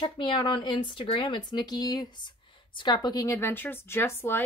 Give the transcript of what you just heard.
Check me out on Instagram. It's Niki's Scrapbooking Adventures, just like.